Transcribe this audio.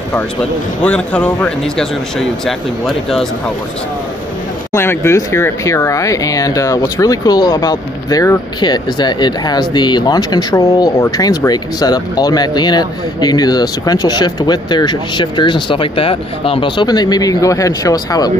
Cars, but we're going to cut over and these guys are going to show you exactly what it does and how it works. Lamic booth here at PRI, and what's really cool about their kit is that it has the launch control or trains brake set up automatically in it. You can do the sequential shift with their shifters and stuff like that. But I was hoping that maybe you can go ahead and show us how it